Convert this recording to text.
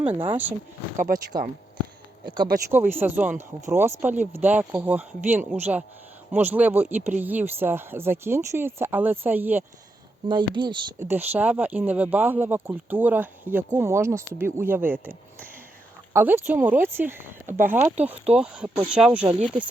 Нашим кабачкам. Кабачковий сезон в розпалі, в декого він уже, можливо, і приївся, закінчується, але це є найбільш дешева і невибаглива культура, яку можна собі уявити. Але в цьому році багато хто почав жалітися.